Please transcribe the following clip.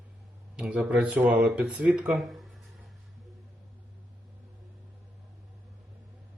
Запрацювала підсвітка.